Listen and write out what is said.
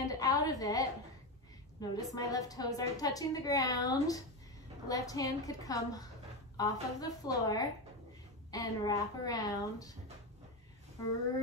Out of it. Notice my left toes aren't touching the ground. Left hand could come off of the floor and wrap around.